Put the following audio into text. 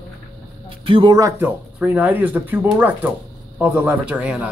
Puborectal. 390 is the puborectal of the levator ani.